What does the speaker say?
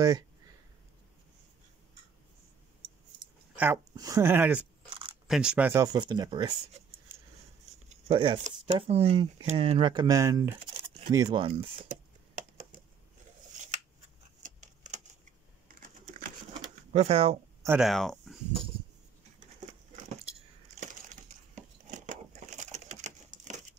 Ow. I just pinched myself with the nippers. But yes, definitely can recommend these ones. Without a doubt.